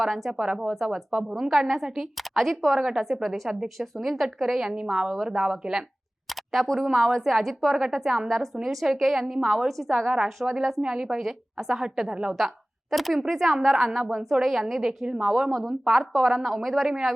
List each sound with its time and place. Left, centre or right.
0.0 s a woman's voice: centre
0.3 s a woman's voice: centre
4.7 s a woman's voice: centre
5.0 s a woman's voice: centre
12.1 s a woman's voice: centre
12.9 s a woman's voice: centre
15.4 s speech: centre
15.9 s a woman's voice: centre